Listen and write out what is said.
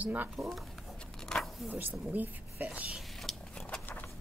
Isn't that cool? Those are some leaf fish.